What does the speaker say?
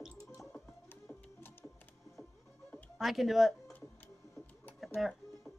I can do it. Get there.